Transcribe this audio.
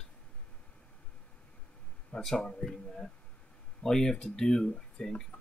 That's how I'm reading that. All you have to do, I think,